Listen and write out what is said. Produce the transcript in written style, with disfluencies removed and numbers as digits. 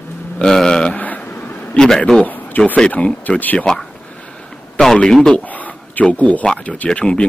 100度就沸腾，就气化；到0度就固化，就结成冰。